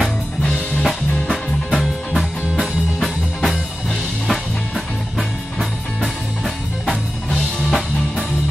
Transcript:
(no speech)